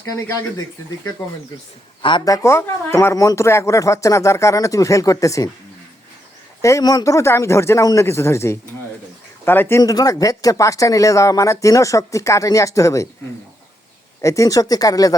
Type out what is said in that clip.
খানিক আগে দেখছি, দেখে কমেন্ট করছি। আর দেখো, তোমার মন্ত্র অ্যাকুরেট হচ্ছে না, যার কারণে তুমি ফেল করতেছেন। এই মন্ত্রটা আমি ধরছি না, অন্য কিছু ধরছি। তাহলে তিন দুজনক ভেদকে পাঁচটা নিলে যাওয়া মানে তিনও শক্তি কাটে নিয়ে আসতে হবে। এই তিন শক্তি কাটলে।